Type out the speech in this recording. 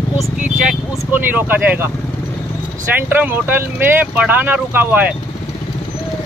उसकी चेक उसको नहीं रोका जाएगा। सेंट्रम होटल में बढ़ाना रुका हुआ है।